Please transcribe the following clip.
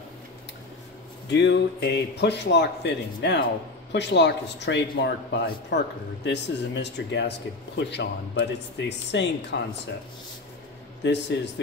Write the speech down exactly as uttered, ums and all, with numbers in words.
Do a PushLock fitting. Now, PushLock is trademarked by Parker. This is a Mister Gasket push-on, but it's the same concept. This is the